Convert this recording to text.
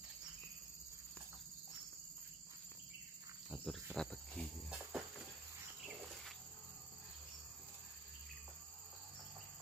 Atur strategi ya.